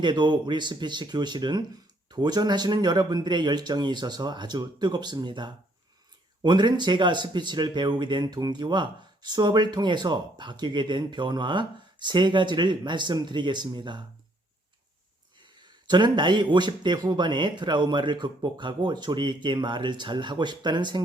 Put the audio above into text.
데도 우리 스피치 교실은 도전하시는 여러분들의 열정이 있어서 아주 뜨겁습니다. 오늘은 제가 스피치를 배우게 된 동기와 수업을 통해서 바뀌게 된 변화 세 가지를 말씀드리겠습니다. 저는 나이 50대 후반에 트라우마를 극복하고 조리 있게 말을 잘 하고 싶다는